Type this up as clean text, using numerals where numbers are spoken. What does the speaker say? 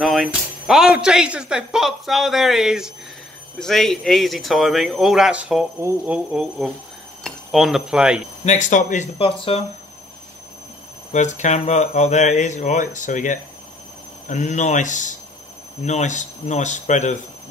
9. Oh, Jesus, they popped. Oh, there it is. See, easy timing. All that's hot. Oh, oh, oh, oh. On the plate. Next up is the butter. Where's the camera? Oh, there it is. Right, so we get a nice, nice, nice spread of